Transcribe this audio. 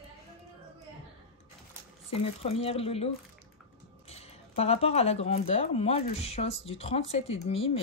C'est mes premières loulous. Par rapport à la grandeur, moi je chausse du 37,5, mais